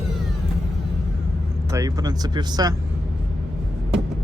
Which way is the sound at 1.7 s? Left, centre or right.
Centre.